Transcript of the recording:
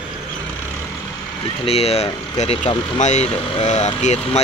ទីធ្លាគេរៀបចំថ្មី អគារថ្មី។